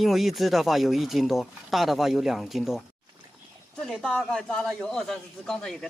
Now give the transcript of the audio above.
因为一只的话有1斤多，大的话有2斤多。这里大概扎了有20-30只，刚才也给。